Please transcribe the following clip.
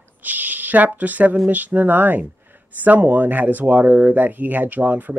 Chapter 7, Mishnah 9. Someone had his water that he had drawn from